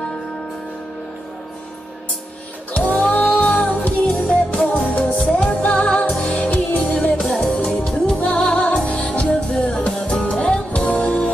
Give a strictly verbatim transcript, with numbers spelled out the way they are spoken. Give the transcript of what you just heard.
Quand il me prend dans ses bras, il me parle tout bas, je veux la vie.